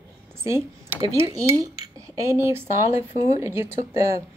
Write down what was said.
See, if you eat any solid food and you took the